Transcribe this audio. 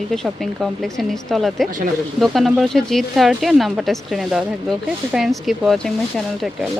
Shopping কমপ্লেক্সের নিচতলাতে। দোকান number হচ্ছে G30 আর নাম্বারটা স্ক্রিনে দেওয়া থাকবে। Okay friends, keep watching my channel, take care.